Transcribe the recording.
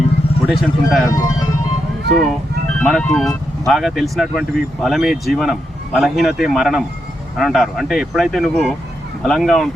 Quotations ఉంటాయి అవి. So మనకు బాగా తెలిసినటువంటివి బలమే జీవనం, బలహీనతే మరణం అని అంటారు. అంటే ఎప్పుడైతే నువ్వు బలంగా